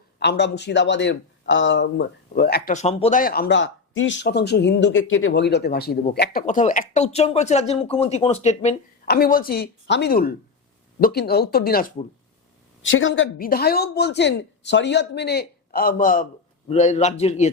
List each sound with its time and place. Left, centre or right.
0.2 s a man's voice: left